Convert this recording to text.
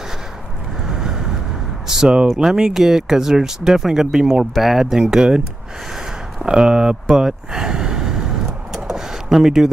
So let me get, because there's definitely going to be more bad than good. But let me do